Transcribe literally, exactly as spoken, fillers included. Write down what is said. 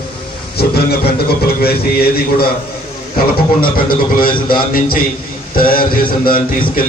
శుభ్రంగా పెంట కుప్పలకు వేసి, ఏది కూడా కలపకుండా పెంట కుప్పలు వేసి దాని నుంచి తయారు చేసిన దాన్ని తీసుకెళ్ళి.